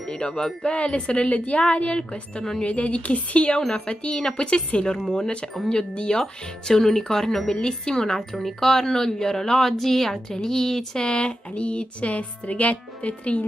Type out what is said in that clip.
Vabbè, le sorelle di Ariel, questo non ho idea di chi sia, una fatina. Poi c'è Sailor Moon, cioè oh mio Dio, c'è un unicorno bellissimo, un altro unicorno, gli orologi, altre Alice, Alice, streghette, trilli.